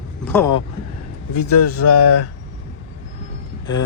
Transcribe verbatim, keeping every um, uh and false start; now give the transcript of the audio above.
Bo widzę, że